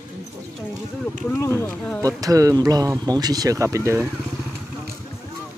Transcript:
Bốt thơm lo mong xí sơ gặp được.